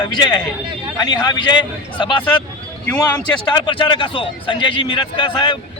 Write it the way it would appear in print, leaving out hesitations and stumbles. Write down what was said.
विजय आहे आणि हा विजय सभासद किंवा आमचे स्टार प्रचारक असो, संजयजी मिरजकर साहेब.